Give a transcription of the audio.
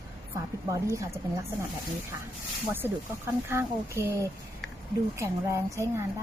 ฝาปิด body ค่ะจะเป็นลักษณะแบบนี้ค่ะ วัสดุก็ค่อนข้างโอเค ดูแข็งแรงใช้งานได้